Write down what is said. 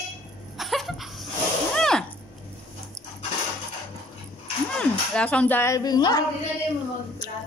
Lasang Jollibee nga.